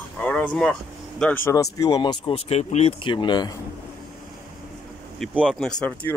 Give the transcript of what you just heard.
А размах дальше распила московской плитки, бля. И платных сортиров.